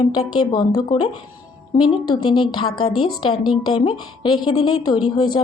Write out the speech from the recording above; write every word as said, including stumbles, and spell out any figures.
ফ্লেমটাকে বন্ধ করে মিনিট দু তিনেক ঢাকা দিয়ে স্ট্যান্ডিং টাইমে রেখে দিলেই তৈরি হয়ে যাবে।